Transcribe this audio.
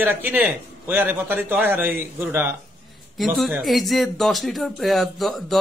এরা কিনে ওই আরে প্রতারিত হয় আর ওই গরুটা। কিন্তু এই যে 10 লিটার।